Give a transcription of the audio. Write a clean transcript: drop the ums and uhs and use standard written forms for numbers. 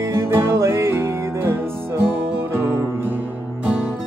They lay their sword over me.